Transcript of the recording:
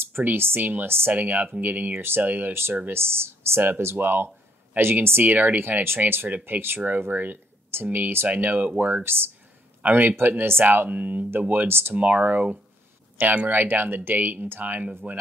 It's pretty seamless setting up and getting your cellular service set up as well. As you can see, it already kind of transferred a picture over to me, so I know it works. I'm going to be putting this out in the woods tomorrow, and I'm going to write down the date and time of when